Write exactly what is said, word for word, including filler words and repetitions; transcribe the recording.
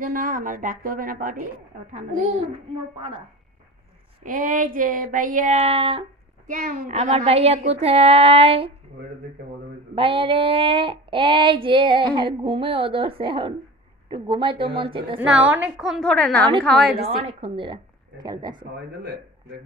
জন্য আমার ডাকতে হবে না পার্টি, ঠান্ডা। এই যে ভাইয়া, আমার ভাইয়া কোথায়? ভাইয়া রে, এই যে হ্যাঁ, ঘুমেও ধরছে এখন, একটু ঘুমাই তো মন চাইতেছে। না, অনেকক্ষণ ধরে না, আমি খাওয়াই দিছি। অনেকক্ষণ ধরে খেলতেছে। খাওয়াই দিলে।